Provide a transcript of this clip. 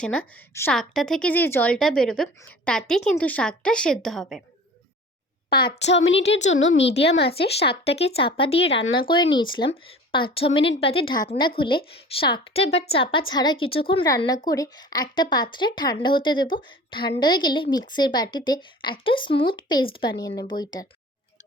না, শাকটা থেকে যে জলটা বেরোবে তাতেই কিন্তু শাকটা সেদ্ধ হবে। 5-6 মিনিটের জন্য মিডিয়াম আঁচে শাকটাকে চাপা দিয়ে রান্না করে নিয়েছিলাম। 5-6 মিনিট বাদে ঢাকনা খুলে শাকটা এবার চাপা ছাড়া কিছুক্ষণ রান্না করে একটা পাত্রে ঠান্ডা হতে দেবো। ঠান্ডা হয়ে গেলে মিক্সির বাটিতে একটা স্মুথ পেস্ট বানিয়ে নেবো এটার।